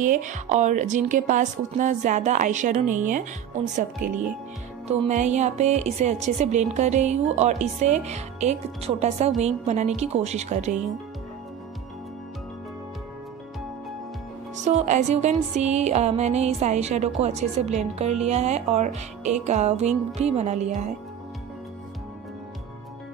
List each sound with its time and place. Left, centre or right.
0.0 s speech: right
14.6 s speech: right